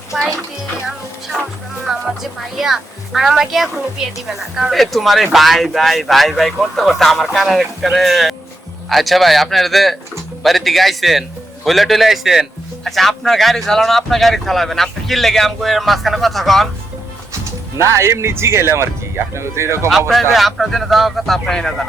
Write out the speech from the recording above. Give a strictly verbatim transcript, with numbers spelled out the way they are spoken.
বাড়িতে আমি সাহস পাবো না, আমার যে ভাইয়া আর আমাকে এখনো বিয়ে দিবে না, কারণ এই তোমার এই ভাই ভাই ভাই ভাই করতে করতে আমার কানে করে। আচ্ছা ভাই, আপনারা যে বাড়ি থেকে আইছেন, বইলা টইলা আইছেন? আচ্ছা, আপনার গাড়ি চালানো, আপনার গাড়ি চালাবেন, আপনি কি লেগে আমাকে এর মাঝখানে কথা কন? না, এমনি জিগাইলাম আর কি, আপনার তো এরকম অবস্থা। আপনার যে আপনার জন্য যাওয়ার কথা, আপনি না যান।